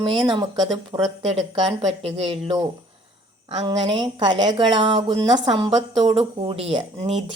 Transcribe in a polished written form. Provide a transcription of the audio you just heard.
നമുക്കത് പുറത്തെടുക്കാൻ പറ്റുകയുള്ളൂ. അങ്ങനെ കലകളാകുന്ന സമ്പത്തോടു കൂടിയ നിധി.